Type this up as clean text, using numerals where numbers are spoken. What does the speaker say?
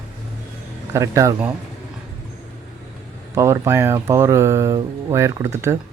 கரெக்டாக இருக்கும். Power wire கொடுத்துட்டு.